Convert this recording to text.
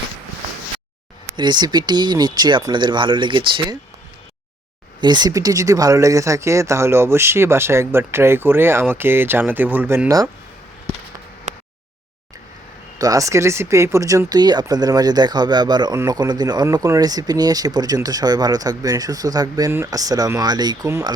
রেসিপিটি নিশ্চয়ই আপনাদের ভালো লেগেছে। রেসিপিটি যদি ভালো লেগে থাকে তাহলে অবশ্যই বাসায় একবার ট্রাই করে আমাকে জানাতে ভুলবেন না। তো আজকের রেসিপি এই পর্যন্তই। আপনাদের মাঝে দেখা হবে আবার অন্য কোনো দিন অন্য কোনো রেসিপি নিয়ে। সে পর্যন্ত সবাই ভালো থাকবেন, সুস্থ থাকবেন। আসসালামু আলাইকুম।